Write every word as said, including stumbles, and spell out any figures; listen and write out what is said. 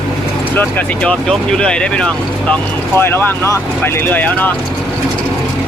รถกสิจอบจมอยู่เรื่อยได้พี่น้องต้องคอยระวังเนาะไปเรื่อยๆเอาเนาะ